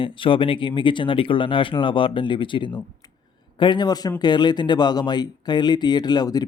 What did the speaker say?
ശോഭനയ്ക്ക് മികച്ച നടിക്കുള്ള നാഷണൽ അവാർഡും ലഭിച്ചിരുന്നു. കഴിഞ്ഞ വർഷം കേരളീയത്തിന്റെ ഭാഗമായി കൈരളി തിയേറ്ററിൽ.